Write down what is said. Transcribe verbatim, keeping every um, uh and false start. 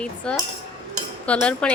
Colour पण.